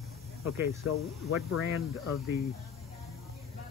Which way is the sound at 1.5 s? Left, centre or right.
Left.